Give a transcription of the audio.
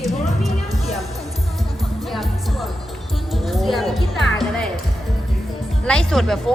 เพราะว่ามีแนวเสียบ เสียบ พวก เสียบกีตาร์ก็ได้ ไลฟ์สดแบบโฟ